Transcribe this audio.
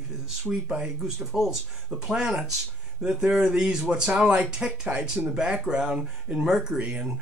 suite by Gustav Holst, The Planets, that there are these what sound like tektites in the background in Mercury. And